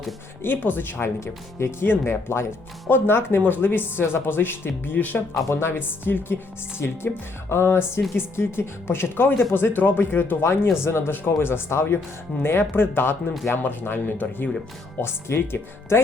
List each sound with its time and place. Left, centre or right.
0.4 s speech: left
1.2 s speech: left